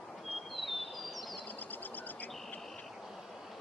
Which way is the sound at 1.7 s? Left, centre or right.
Left.